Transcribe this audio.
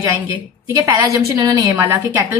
जाएंगे, ठीक है। पहला अजम्पशन इन्होंने ये माना कि कैटल।